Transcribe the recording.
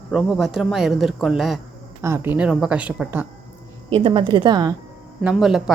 ரொம்ப பத்திரமா இருந்திருக்கோம்ல அப்படின்னு ரொம்ப கஷ்டப்பட்டான். இந்த மாதிரி தான் நம்மள.